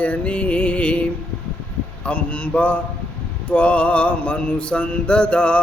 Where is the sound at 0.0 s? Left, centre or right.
Left.